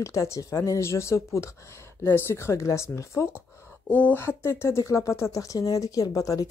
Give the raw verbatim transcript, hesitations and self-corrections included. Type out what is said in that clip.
Facultatif، يعني je saupoudre le sucre glace من الفوق، وحطيت هذيك la pâte à tartiner، هذيك هي الباطا اللي.